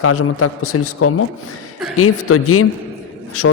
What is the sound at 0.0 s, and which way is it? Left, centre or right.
A man's voice, left.